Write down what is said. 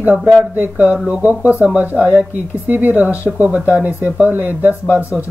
घबराहट देखकर लोगों को समझ आया कि किसी भी रहस्य को बताने से पहले 10 बार सोचना।